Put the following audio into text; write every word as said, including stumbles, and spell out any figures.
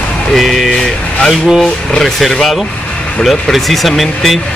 Eh, algo reservado, ¿verdad? Precisamente.